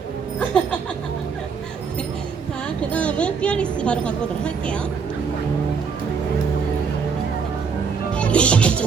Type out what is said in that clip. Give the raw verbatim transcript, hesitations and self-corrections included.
네, 자, 그 다음은 Fearless 바로 가보도록 할게요.